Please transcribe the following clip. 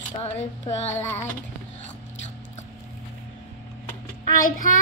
Sorry for lag. iPad.